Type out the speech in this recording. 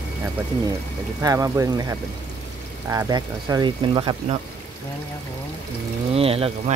ครับ บัดทีนี้ก็สิพามาเบิ่งนะครับ ปลาแบล็กออสตราลิสแม่นบ่ครับเนาะ แม่นครับผม นี่เราก็มา